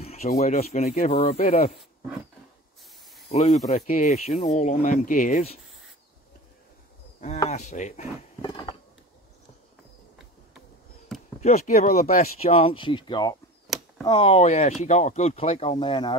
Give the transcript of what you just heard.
So we're just going to give her a bit of lubrication all on them gears. That's it. Just give her the best chance she's got. Oh yeah, she got a good click on there now.